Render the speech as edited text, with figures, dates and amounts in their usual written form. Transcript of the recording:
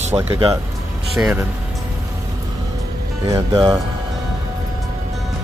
Like I got Shannon. And